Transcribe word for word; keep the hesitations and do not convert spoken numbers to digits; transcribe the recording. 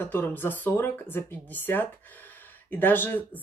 Которым за сорок, за пятьдесят и даже